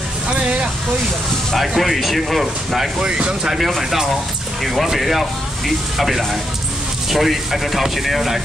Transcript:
啊没啦，鲑鱼。来，鲑鱼先好，来鲑鱼刚才没有买到哦，因为我卖了，你还没来，所以爱阁头前的来。